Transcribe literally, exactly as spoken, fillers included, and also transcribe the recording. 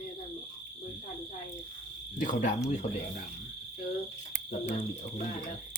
นั่นบ่บริษัทไทย ที่เขาดำมุ้ยเขาแดง ด เออ แบบนางเดียวคนเดียว